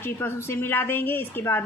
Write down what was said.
बस उसे मिला देंगे। इसके बाद।